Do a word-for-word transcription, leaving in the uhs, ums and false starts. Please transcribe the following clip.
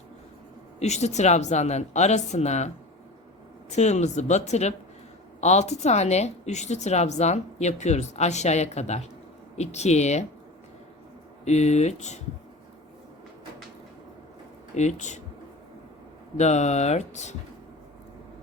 Üçlü trabzanların arasına tığımızı batırıp altı tane üçlü trabzan yapıyoruz aşağıya kadar. iki, üç, üç, dört,